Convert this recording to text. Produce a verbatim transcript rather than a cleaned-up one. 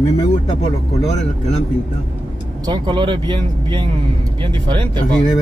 A mí me gusta por los colores que la han pintado. Son colores bien, bien, bien diferentes. Así debe.